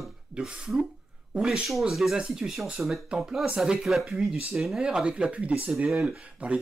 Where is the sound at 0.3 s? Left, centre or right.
Centre.